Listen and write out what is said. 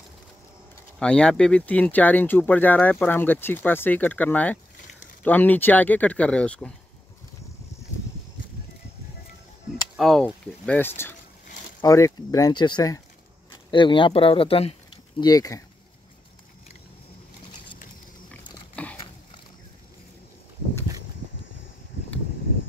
हाँ, यहाँ पे भी 3-4 इंच ऊपर जा रहा है, पर हम गच्छी के पास से ही कट करना है, तो हम नीचे आके कट कर रहे हैं उसको। Okay best. और एक ब्रांचेस है एक यहाँ पर, और रतन ये एक है।